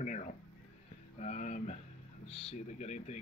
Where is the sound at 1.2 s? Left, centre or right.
Left.